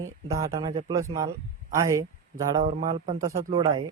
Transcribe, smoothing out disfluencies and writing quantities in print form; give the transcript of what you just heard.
10 टनाच्या plus माल आहे. झाडावर माल पण तसाच लोड आहे.